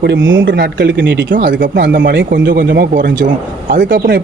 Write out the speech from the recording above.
கூடிய 3 நாட்களுக்கு நீடிக்கும். அதுக்கப்புறம் அந்த மழையும் கொஞ்சம் கொஞ்சமாக குறைஞ்சிரும். அதுக்கப்புறம்.